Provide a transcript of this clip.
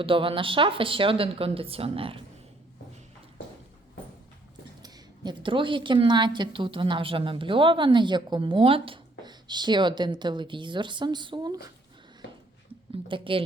Вбудована шафа, ще один кондиціонер. І в другій кімнаті тут вона вже мебльована, є комод, ще один телевізор Samsung. Таке.